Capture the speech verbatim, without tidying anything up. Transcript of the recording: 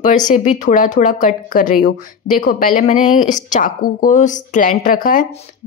ऊपर से भी थोड़ा थोड़ा कट कर रही हूँ। देखो पहले मैंने इस चाकू को स्लैंट रखा है।